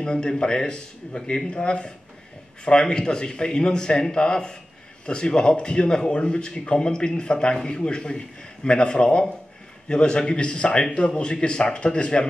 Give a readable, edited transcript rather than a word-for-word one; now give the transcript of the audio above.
Ihnen den Preis übergeben darf. Ich freue mich, dass ich bei Ihnen sein darf. Dass ich überhaupt hier nach Olmütz gekommen bin, verdanke ich ursprünglich meiner Frau. Ich habe also ein gewisses Alter, wo sie gesagt hat, es wäre